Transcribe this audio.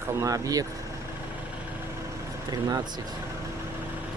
На объект в 13.